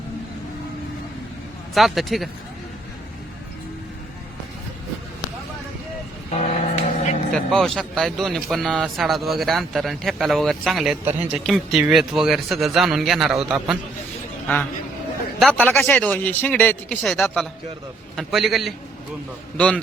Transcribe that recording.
चालतं, ठीक आहे. तर पाहू शकताय, दोन्ही पण साडात वगैरे अंतर आणि ठेप्याला वगैरे चांगले आहेत. तर ह्यांच्या किमती, वेत वगैरे सगळं जाणून घेणार आहोत आपण. हा, दाताला कशा आहेत हो? ही शिंगडे आहेत ती कशी आहे दाताला? आणि पलीकडली? दोन.